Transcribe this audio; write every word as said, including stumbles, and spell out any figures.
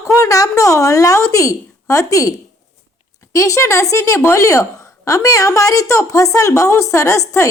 નામનો હલાવતી હતી. કિશન હસીને બોલ્યો, અમે અમારી તો ફસલ બહુ સરસ થઈ.